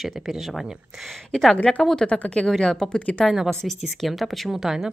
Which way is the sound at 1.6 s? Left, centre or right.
Left.